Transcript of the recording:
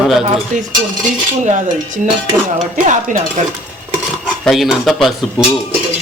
Half tea spoon, tea spoon కాదు అది, చిన్న స్పూన్ కాబట్టి ఆపిన అక్కడ. తగినంత పసుపు.